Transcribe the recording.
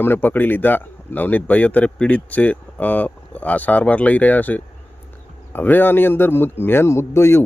એમણે પકડી લીધા. નવનીતભાઈ અત્યારે પીડિત છે, આ સારવાર લઈ રહ્યા છે. હવે આની અંદર મેન મુદ્દો એવું.